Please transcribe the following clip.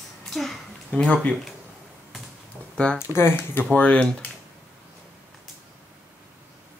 Let me help you. That. Okay, you can pour it in.